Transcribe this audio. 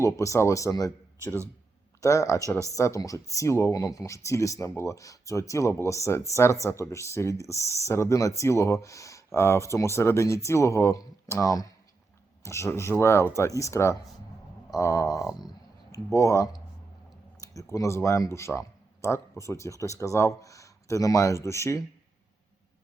Писалося не через Т, а через С, тому що ціло, воно, тому що цілісне було цього тіла, було серце, тобі ж середина цілого. В цьому середині цілого живе ота іскра Бога, яку називаємо душа. Так, по суті, хтось сказав: ти не маєш душі.